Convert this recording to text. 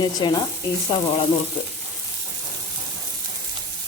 വെച്ചാണ് ഈ സവോള നുറുക്ക്.